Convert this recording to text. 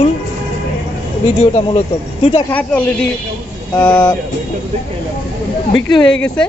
ভিডিওটা মূলত দুইটা খাট অলরেডি বিক্রি হয়ে গেছে।